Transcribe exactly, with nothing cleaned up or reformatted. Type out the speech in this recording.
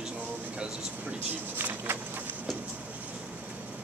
Reasonable because it's pretty cheap to make it.